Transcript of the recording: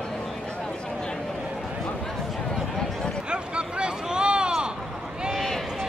Euskal presoak!